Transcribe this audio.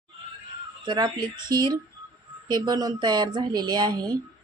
तर आपली खीर हे बनवून तयार झालेली आहे.